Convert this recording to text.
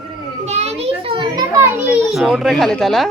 सोड रे खाली त्याला.